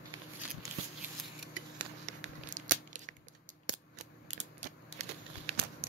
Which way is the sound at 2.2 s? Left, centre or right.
Right.